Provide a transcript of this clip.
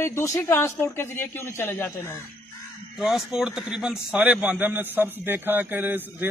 दूसरी ट्रांसपोर्ट के जरिए क्यों नहीं चले जाते लोग? ट्रांसपोर्ट तकरीबन सारे बंद है। हमने सब देखा कि।